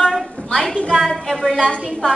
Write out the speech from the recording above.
Mighty God, Everlasting Father.